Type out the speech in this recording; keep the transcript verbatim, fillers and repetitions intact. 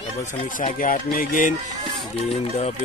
Double समीक्षा के हाथ में गेंद, गेंद।